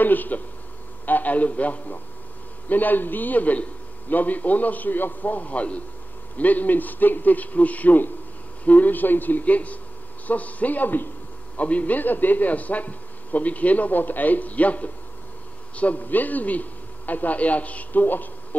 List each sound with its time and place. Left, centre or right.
0.0 s a man's voice: left